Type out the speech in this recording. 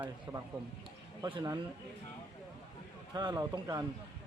สมาคม เพราะฉะนั้น ถ้าเราต้องการ